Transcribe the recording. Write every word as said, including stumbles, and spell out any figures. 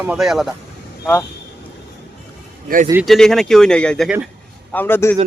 মজাই আলাদা। Guys, literally এখানে কেউই নাই গাইস, দেখেন আমরা দুইজন।